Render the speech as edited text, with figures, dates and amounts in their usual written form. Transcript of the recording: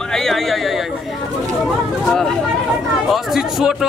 आई आई आई आई। अस्ति चोट।